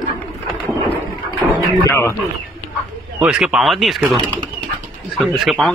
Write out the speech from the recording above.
क्या हुआ? वो इसके पाँव नहीं, इसके तो इसके पाँव।